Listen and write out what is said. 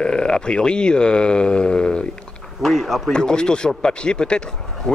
A priori, Oui, a priori, plus costaud sur le papier peut-être.